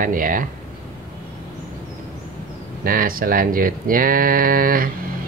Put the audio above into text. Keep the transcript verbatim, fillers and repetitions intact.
Ya. Nah, selanjutnya.